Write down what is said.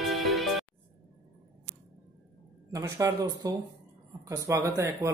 नमस्कार दोस्तों, आपका स्वागत है एक्वा।